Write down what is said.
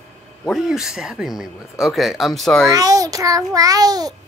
What are you stabbing me with? Okay, I'm sorry. Right, all right.